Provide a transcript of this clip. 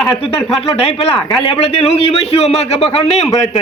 તું તને ખાટલો ઢાઈ પેલા આગા લેબડે તે ઊંઘી બસ્યું, અમાર બખાડો નહીં સંભળાય.